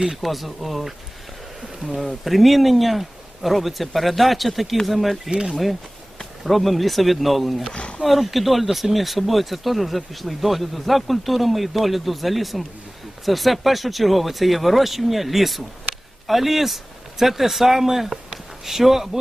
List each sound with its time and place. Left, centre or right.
0.2 s speech: centre
2.2 s speech: centre
7.7 s a sound: left
8.0 s speech: centre